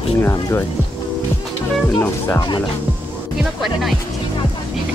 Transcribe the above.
งามด้วย เป็นน้องสาวมาแล้ว พี่มากดให้หน่อย